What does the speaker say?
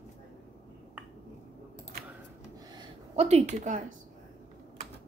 What do you do, guys?